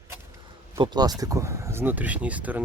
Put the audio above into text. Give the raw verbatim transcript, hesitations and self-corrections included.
По пластику з внутрішньої сторони.